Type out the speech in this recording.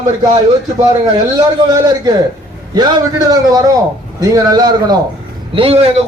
இருக்கா? யோசிச்சு பாருங்க. எல்லாருக்கும் வேலை இருக்கு. ஏன் விட்டுட்டு நாங்க வரோம்? நீங்க நல்லா இருக்கணும். நீங்க எங்க.